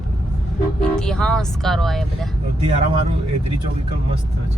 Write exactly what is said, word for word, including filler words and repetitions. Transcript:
ઇતિહાસકારો આયા બધા. સૌથી હારામાં હારું એદરી ચોક એકલ મસ્ત છે.